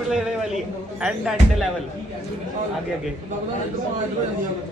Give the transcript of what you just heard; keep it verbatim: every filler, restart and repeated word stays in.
लेने वाली and and level आगे आगे।